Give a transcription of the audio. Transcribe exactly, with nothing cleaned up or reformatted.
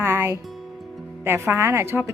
าย แต่ฟ้าน่ะชอบไป